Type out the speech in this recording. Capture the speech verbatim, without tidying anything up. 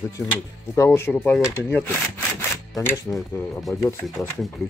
Затянуть. У кого шуруповерта нету, конечно, это обойдется и простым ключом.